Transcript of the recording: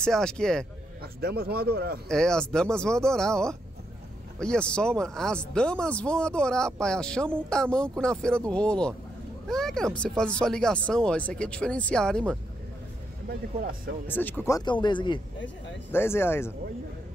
Você acha que é? As damas vão adorar. É, as damas vão adorar, ó. Olha só, mano. As damas vão adorar, pai. Achamos um tamanco na Feira do Rolo, ó. É, caramba, você fazer sua ligação, ó. Esse aqui é diferenciado, hein, mano? É mais decoração, né? Esse é de quanto que é um desses aqui? R$ 10. R$ 10, ó. Olha.